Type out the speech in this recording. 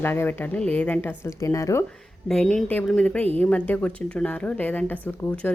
ఇలాగే పెట్టాలి, లేదంటే అసలు తినరు. డైనింగ్ టేబుల్ మీద కూడా ఈ మధ్య కూర్చుంటున్నారు, లేదంటే అసలు కూర్చోరు.